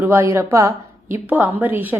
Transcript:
குருவாயூரப்பா, இப்போ அம்பரீஷன்.